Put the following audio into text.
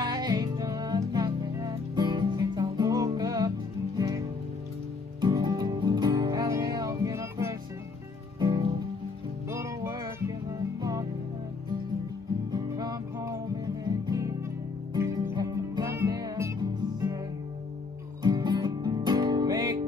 I ain't done nothing since I woke up today. How the hell can a person go to work in the morning, come home in the evening, have nothing to say? Make